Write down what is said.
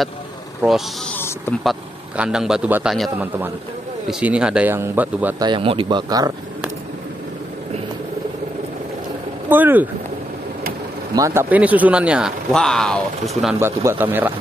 Pros tempat kandang batu batanya teman-teman. Di sini ada yang batu bata yang mau dibakar. Waduh, mantap ini susunannya. Wow, susunan batu bata merah.